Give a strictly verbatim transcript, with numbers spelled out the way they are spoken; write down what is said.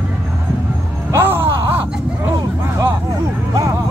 Ah! Ah! Ah!